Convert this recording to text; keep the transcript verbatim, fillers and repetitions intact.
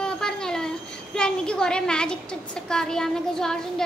പറഞ്ഞല്ലോ ഗ്രാൻഡ്മയ്ക്ക് കുറേ magic tricks ഒക്കെ അറിയാമെന്നൊക്കെ ജോർജിന്റെ.